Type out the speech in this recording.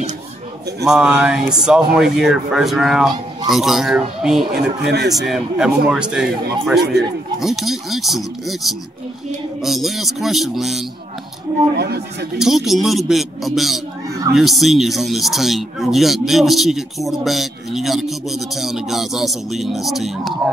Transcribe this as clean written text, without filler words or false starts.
My sophomore year, first round. Okay. Or beat Independence at Memorial Stadium my freshman year. Okay, excellent, excellent. Last question, man. Talk a little bit about your seniors on this team. You got Davis Cheek at quarterback, and you got a couple other talented guys also leading this team.